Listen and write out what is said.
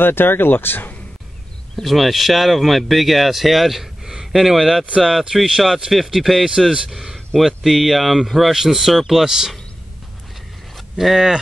That target looks. There's my shadow of my big ass head. Anyway, that's 3 shots, 50 paces with the Russian surplus. Yeah,